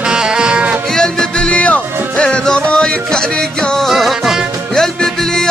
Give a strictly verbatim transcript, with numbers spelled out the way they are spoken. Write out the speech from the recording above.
يا المبلية هذا رأيك عليا، يا المبلية.